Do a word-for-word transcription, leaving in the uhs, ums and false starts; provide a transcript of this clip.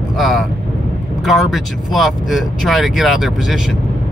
uh, garbage and fluff to try to get out of their position.